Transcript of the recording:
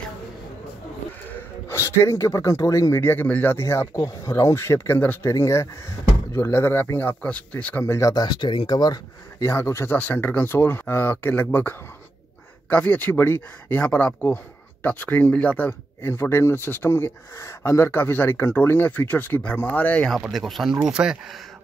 Steering के ऊपर controlling media की मिल जाती है आपको। राउंड शेप के अंदर स्टीयरिंग है, जो लेदर रैपिंग आपका इसका मिल जाता है स्टीयरिंग कवर। यहाँ कुछ ऐसा सेंटर कंसोल के लगभग काफ़ी अच्छी बड़ी यहाँ पर आपको टच स्क्रीन मिल जाता है। इंफोटेनमेंट सिस्टम के अंदर काफ़ी सारी कंट्रोलिंग है, फीचर्स की भरमार है। यहाँ पर देखो सनरूफ है।